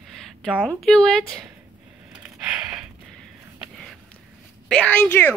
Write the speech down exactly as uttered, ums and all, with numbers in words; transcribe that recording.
Don't do it. Behind you!